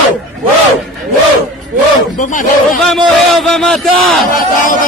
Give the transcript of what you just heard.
Ou vai morrer ou vai matar!